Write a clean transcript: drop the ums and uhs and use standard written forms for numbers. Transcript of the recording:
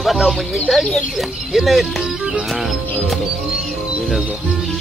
Bắt đầu mình mới chế biến lên. À, rồi. Bây giờ rồi.